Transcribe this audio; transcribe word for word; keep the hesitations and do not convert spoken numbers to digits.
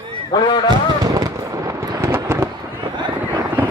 मुळीव.